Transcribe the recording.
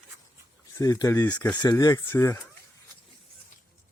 Це італійська селекція.